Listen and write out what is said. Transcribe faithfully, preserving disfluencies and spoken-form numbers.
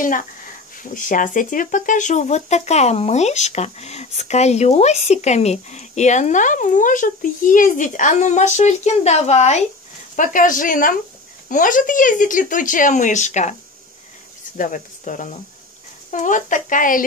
Сейчас я тебе покажу. Вот такая мышка с колесиками, и она может ездить. А ну, Машулькин, давай, покажи нам. Может ездить летучая мышка? Сюда, в эту сторону. Вот такая.